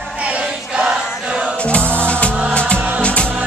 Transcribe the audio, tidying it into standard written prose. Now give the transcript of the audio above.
Ain't got no.